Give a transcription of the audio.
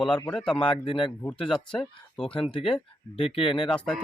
বলার পরে তা মা একদিন এক ঘুরতে যাচ্ছে, তো ওখান থেকে ডেকে এনে রাস্তায়।